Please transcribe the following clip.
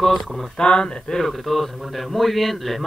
¿Cómo están? Espero que todos se encuentren muy bien. Les